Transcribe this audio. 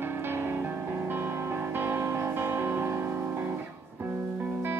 (no speech)